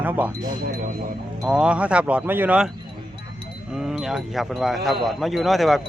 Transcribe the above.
เขาบอก อ๋อเขาทับหลอดมาอยู่เนาะ เอาครับเพิ่นว่าทับหลอดมาอยู่เนาะแต่ว่า